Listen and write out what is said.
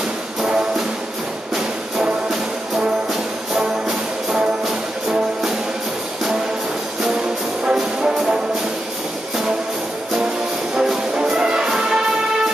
(no speech)